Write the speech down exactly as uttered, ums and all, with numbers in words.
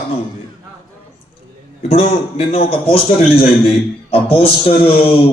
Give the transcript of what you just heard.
కారణం ఉంది. ఇప్పుడు నిన్న ఒక పోస్టర్ రిలీజ్ అయింది. ఆ పోస్టర్.